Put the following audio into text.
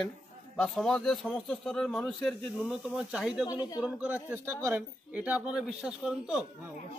বা সমাজের সমস্ত স্তরের মানুষের যে ন্যূনতম চাহিদাগুলো পূরণ করার চেষ্টা করেন, এটা আপনারা বিশ্বাস করেন তো?